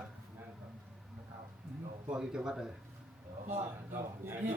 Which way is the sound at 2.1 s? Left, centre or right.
Centre.